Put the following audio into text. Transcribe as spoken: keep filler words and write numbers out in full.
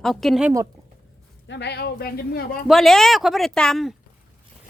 เอากินให้หมด จังไดเอาแบ่งกันเมื่อบ่ บ่แล้วเขาไม่ได้ตำ